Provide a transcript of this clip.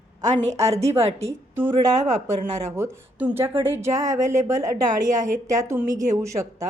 आणि अर्धी वाटी तूर डाळ वापरणार आहोत. तुमच्याकडे ज्या अवेलेबल डाळी आहेत त्या तुम्ही घेऊ शकता.